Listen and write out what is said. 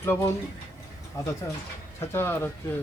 লবণ, আদা ছাঁচা আর হচ্ছে।